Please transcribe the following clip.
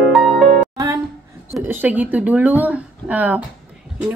Segitu dulu. Ini.